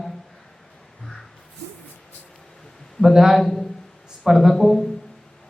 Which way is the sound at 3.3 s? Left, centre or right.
Centre.